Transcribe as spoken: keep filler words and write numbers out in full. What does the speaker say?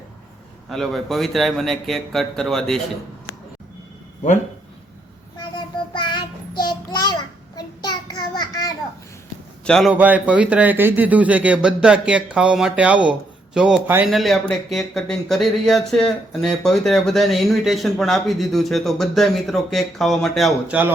હાલો ભાઈ, પવિત્રાએ મને cake cut કરવા દેશે. બોલ. મારા પપ્પા આ કેક લાવ્યા, બધા ખાવા આવો. ચાલો ભાઈ, પવિત્રાએ કહી દીધું છે કે બધા કેક ખાવા માટે આવો. જોવો, ફાઇનલી આપણે કેક કટિંગ કરી રહ્યા છે અને પવિત્રાએ બધાને ઇન્વિટેશન પણ આપી દીધું છે, તો બધા મિત્રો કેક ખાવા માટે આવો. ચાલો.